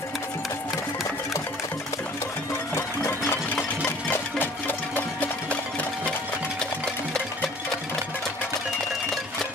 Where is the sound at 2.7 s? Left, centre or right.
Left.